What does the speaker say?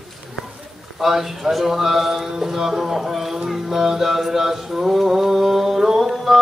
أشهد أن محمدا رسول الله.